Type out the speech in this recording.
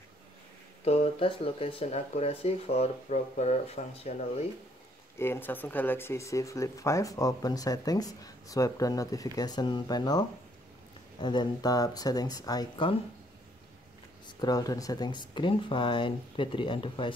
To test location accuracy for proper functionality, in Samsung Galaxy Z Flip 5, open settings, swipe down notification panel, and then tap settings icon. Scroll down settings screen, find battery and device.